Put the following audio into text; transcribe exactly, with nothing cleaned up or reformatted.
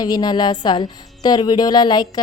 नवीन आला असाल तर व्हिडिओला लाईक.